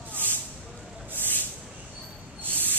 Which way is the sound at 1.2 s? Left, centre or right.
Left.